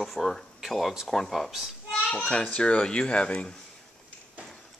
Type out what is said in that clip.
For Kellogg's Corn Pops. What kind of cereal are you having?